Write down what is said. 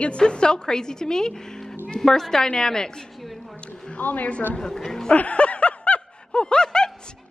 It's just so crazy to me. Horse dynamics. Teach you in horses. All mares are hookers. What?